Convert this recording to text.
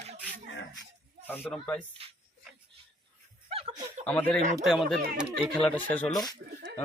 সান্ত্বনা প্রাইজ। আমাদের এই মুহূর্তে আমাদের এই খেলাটা শেষ হলো।